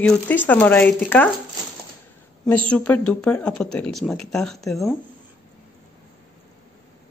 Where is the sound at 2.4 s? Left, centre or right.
Centre.